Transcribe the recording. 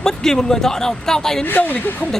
Bất kỳ một người thợ nào cao tay đến đâu thì cũng không thể.